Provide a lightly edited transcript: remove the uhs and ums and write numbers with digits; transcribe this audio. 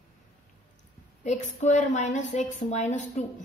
X square minus x minus 2.